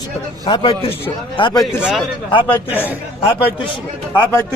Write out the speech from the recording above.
হ্যাঁ 3500, হ্যাঁ 3500, হ্যাঁ 3500, হ্যাঁ 3500, হ্যাঁ 35।